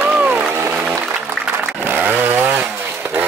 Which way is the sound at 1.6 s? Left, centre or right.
Right.